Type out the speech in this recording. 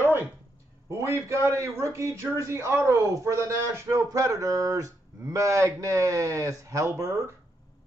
Going. We've got a rookie jersey auto for the Nashville Predators, Magnus Hellberg.